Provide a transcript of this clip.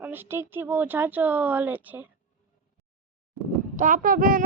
અને સ્ટીકથી બહુ ઝાઝો હલે છે. તો આપણા બેન.